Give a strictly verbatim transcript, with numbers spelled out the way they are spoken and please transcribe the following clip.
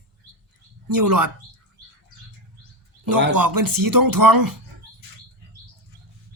งิ้วหลอด นกออกเป็นสีทองทอง